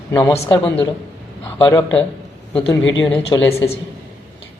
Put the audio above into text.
নমস্কার বন্ধুরা, আবারও একটা নতুন ভিডিও নিয়ে চলে এসেছি।